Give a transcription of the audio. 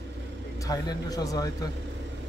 Thailändischer Seite.